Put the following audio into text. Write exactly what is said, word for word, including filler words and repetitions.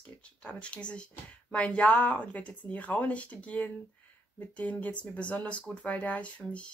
Geht. Damit schließe ich mein Jahr und werde jetzt in die Rauhnächte gehen. Mit denen geht's mir besonders gut, weil da ich für mich